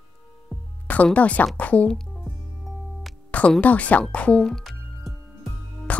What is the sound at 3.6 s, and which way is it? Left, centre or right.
Speech, left.